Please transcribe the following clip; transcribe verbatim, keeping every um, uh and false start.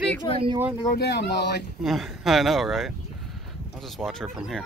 Which one you want to go down, Molly? I know, right? I'll just watch her from here.